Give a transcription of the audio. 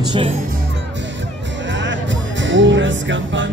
Uras.